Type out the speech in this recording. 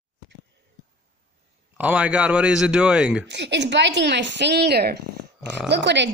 Oh my god, what is it doing? It's biting my finger. Look what it